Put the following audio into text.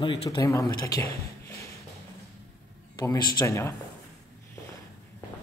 No i tutaj mamy takie pomieszczenia.